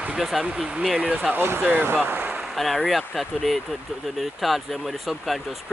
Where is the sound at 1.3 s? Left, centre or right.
Right.